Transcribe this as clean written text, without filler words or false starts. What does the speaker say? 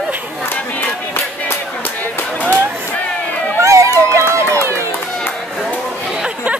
Why are you yawning?